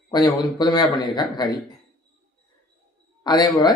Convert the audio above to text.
கொஞ்சம் புதுமையாக பண்ணியிருக்கார் ஹரி. அதே போல்.